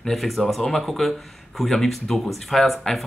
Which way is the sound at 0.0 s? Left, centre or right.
Centre.